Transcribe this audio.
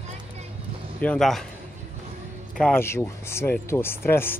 I onda kažu sve je to stres.